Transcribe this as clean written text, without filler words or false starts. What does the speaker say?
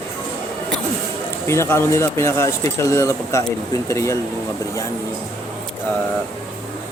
Pinaka ano nila, pinaka special nila na pagkain, 20 riyal, yung mga biryani.